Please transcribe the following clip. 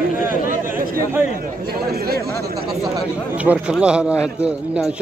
تبارك الله راه هاد النعجه.